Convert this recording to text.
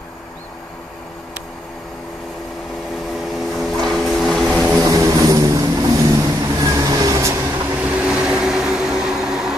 (no speech)